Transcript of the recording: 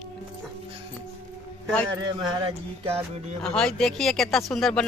अरे महाराज जी का वीडियो हई देखिए कितना सुंदर बना।